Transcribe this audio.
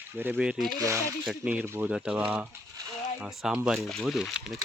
ಬೇರೆ ಬೇರೆ ರೀತಿಯ ಚಟ್ನಿ ಇರ್ಬೋದು ಅಥವಾ ಸಾಂಬಾರು ಇರ್ಬೋದು. ಅದಕ್ಕೆ.